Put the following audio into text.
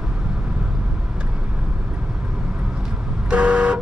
(no speech)